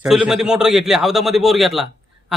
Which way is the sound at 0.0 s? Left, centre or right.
Centre.